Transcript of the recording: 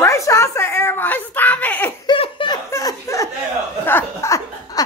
Rayshawn said, everybody stop it. Down.